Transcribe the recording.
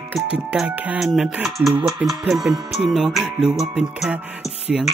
ก็จะได้แค่นั้นหรือว่าเป็นเพื่อนเป็นพี่น้องหรือว่าเป็นแค่เสียง